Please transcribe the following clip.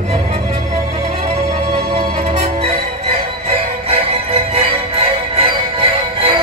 (no speech)